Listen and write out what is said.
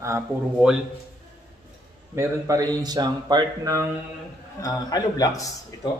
Puro wall. Meron pa rin siyang part ng hollow blocks. Ito.